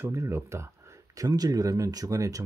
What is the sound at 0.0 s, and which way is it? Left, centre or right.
Speech, right.